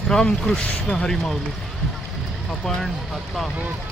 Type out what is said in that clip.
रामकृष्ण हरिमाऊली. आपण आत्ता आहोत.